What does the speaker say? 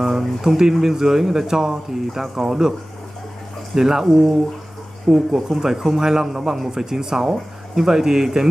Thông tin bên dưới người ta cho thì ta có được đấy là U của 0,025 nó bằng 1,96. Như vậy thì cái